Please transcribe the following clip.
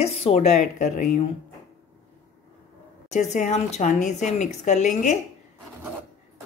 Soda add कर रही हूँ। अच्छे से हम छाननी से मिक्स कर लेंगे।